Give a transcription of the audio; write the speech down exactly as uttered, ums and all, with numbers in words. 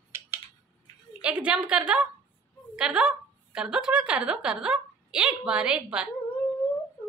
एक जंप कर दो, कर दो, कर दो, थोड़ा कर दो, कर दो, एक बार, एक बार।